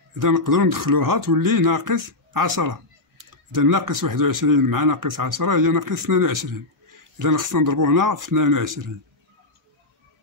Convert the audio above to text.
إذا نقدروا ندخلوها تولي ناقص 10. إذا ناقص 21 مع ناقص 10 هي ناقص 22. إذا خصنا نضربو هنا في 22.